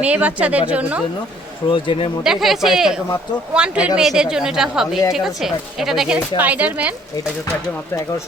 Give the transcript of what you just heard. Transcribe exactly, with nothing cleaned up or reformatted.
মেয়ে বাচ্চাদের জন্য। ফ্রোজেনের মধ্যে দেখা গেছে মাত্র ওয়ান টু এর মেয়েদের জন্য এটা হবে, ঠিক আছে? এটা দেখেন স্পাইডারম্যান। এটা থাকবে মাত্র এগারোশো।